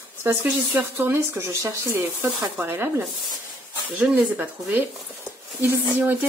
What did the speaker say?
C'est parce que j'y suis retournée, parce que je cherchais les feutres aquarellables. Je ne les ai pas trouvés. Ils y ont été